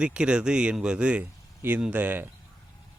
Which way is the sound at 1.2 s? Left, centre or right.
Right.